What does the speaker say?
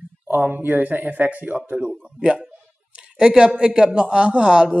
om juist een infectie op te lopen? Ja, ik heb nog aangehaald.